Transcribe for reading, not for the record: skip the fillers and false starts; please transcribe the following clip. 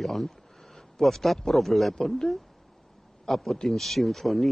Που αυτά προβλέπονται από την συμφωνία.